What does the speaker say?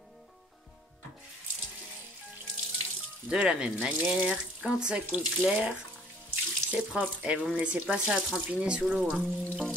De la même manière, quand ça coule clair, c'est propre. Et vous ne me laissez pas ça à trempiner sous l'eau. Hein.